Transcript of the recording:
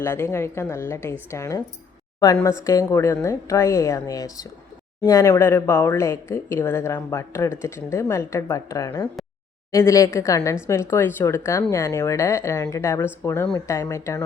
അല്ലാതെയും കഴിക്കാൻ നല്ല ടേസ്റ്റാണ്. ബൺ മസ്കയും കൂടി ഒന്ന് ട്രൈ ചെയ്യാമെന്ന് വിചാരിച്ചു. ഞാനിവിടെ ഒരു ബൗളിലേക്ക് 20 ഗ്രാം ബട്ടർ എടുത്തിട്ടുണ്ട്. മെൽറ്റഡ് ബട്ടറാണ്. ഇതിലേക്ക് കണ്ടൻസ് മിൽക്ക് ഒഴിച്ചു കൊടുക്കാം. ഞാനിവിടെ 2 ടേബിൾ സ്പൂണ് മിഠായി മേറ്റാണ്.